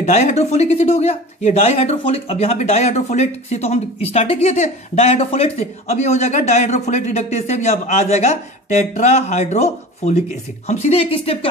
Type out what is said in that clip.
डाईहाइड्रोफोलिक acid हो गया, ये डाईहाइड्रोफोलिक। अब यहाँ पे डाईहाइड्रोफोलेट से तो हम स्टार्ट किए थे डाईहाइड्रोफोलेट से, अब ये हो जाएगा डाईहाइड्रोफोलेट रिडक्टेज से भी अब आ जाएगा टेट्राहाइड्रोफोलिक एसिड। हम सीधे एक स्टेप के